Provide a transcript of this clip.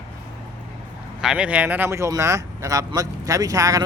ขายไม่แพงนะท่านผู้ชมนะครับมาใช้วิชากัน